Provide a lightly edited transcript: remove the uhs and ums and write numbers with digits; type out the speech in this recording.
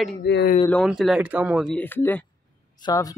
Lawn से light कम होती है, इसलिए साफ।